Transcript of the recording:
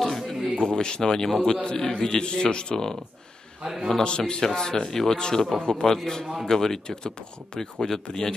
Гуру Вайшнава, они могут видеть все, что в нашем сердце. И вот Шрила Прабхупад говорит, те, кто приходят принять